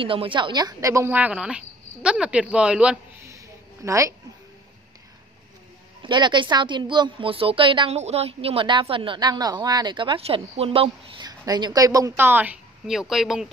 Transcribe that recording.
Đồng một chậu nhá. Đây bông hoa của nó này, rất là tuyệt vời luôn. Đấy. Đây là cây sao thiên vương, một số cây đang nụ thôi nhưng mà đa phần nó đang nở hoa để các bác chuẩn khuôn bông. Đấy, những cây bông to này, nhiều cây bông.